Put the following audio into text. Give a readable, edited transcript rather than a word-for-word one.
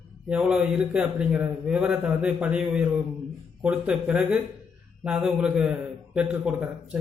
எவ்வளோ இருக்குது அப்படிங்கிற விவரத்தை வந்து பதவி உயர்வு கொடுத்த பிறகு நான் வந்து உங்களுக்கு பெற்றுக் கொடுக்குறேன்.